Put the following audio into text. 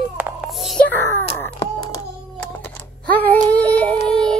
Yeah. Hi.